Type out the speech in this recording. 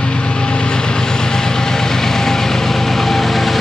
(no speech)